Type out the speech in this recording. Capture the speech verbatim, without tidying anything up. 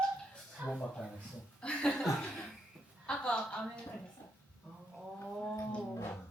두 번밖에 안 했어. 아까 아메리칸 했어. 오.